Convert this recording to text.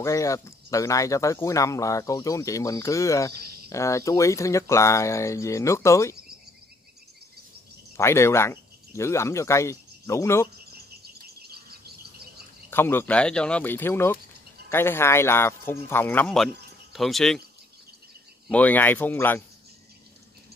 Cái từ nay cho tới cuối năm là cô chú anh chị mình cứ chú ý, thứ nhất là về nước tưới phải đều đặn, giữ ẩm cho cây đủ nước, không được để cho nó bị thiếu nước. Cái thứ hai là phun phòng nấm bệnh thường xuyên, 10 ngày phun lần.